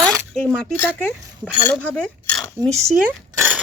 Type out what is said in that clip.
এই মাটিটাকে ভালোভাবে মিশিয়ে।